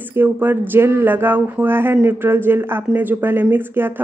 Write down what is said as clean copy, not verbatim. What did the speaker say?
इसके ऊपर जेल लगा हुआ है, न्यूट्रल जेल आपने जो पहले मिक्स किया था।